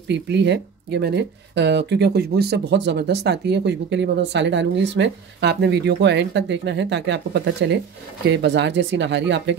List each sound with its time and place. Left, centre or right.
0.1 s speech: right